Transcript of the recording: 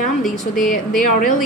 Family, so they are really.